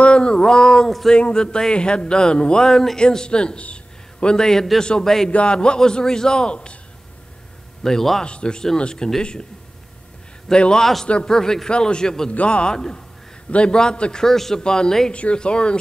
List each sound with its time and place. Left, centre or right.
0.0 s a sound: centre
0.8 s speech: centre
1.1 s speech: centre
5.3 s speech: centre
7.8 s speech: centre
8.2 s speech: centre
10.5 s a man's voice: centre